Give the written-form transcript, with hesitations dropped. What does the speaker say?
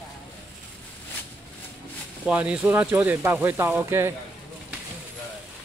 哇，你说他9点半会到，OK。